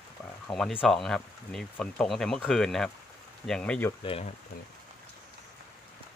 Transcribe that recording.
ของวันที่2นะครับวันนี้ฝนตกตั้งแต่เมื่อคืนนะครับ ยังไม่หยุดเลยนะครับตอนนี้